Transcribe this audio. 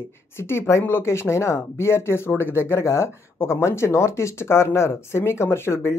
City prime location అయిన BRTS రోడ్డుకి దగ్గరగా ఒక మంచి north east corner semi commercial building.